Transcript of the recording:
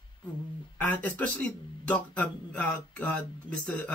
And especially Mr.